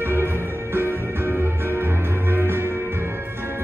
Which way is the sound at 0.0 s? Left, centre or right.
Right.